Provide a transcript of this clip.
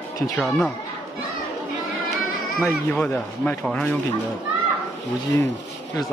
挺全呐。卖衣服的，卖床上用品的，五金日。